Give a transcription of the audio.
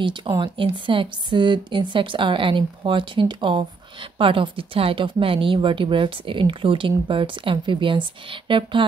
Feed on insects. Insects are an important part of the diet of many vertebrates, including birds, amphibians, reptiles.